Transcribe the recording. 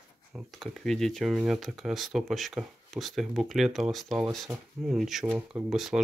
Вот, как видите, у меня такая стопочка пустых буклетов осталась. Ну ничего, как бы сложу.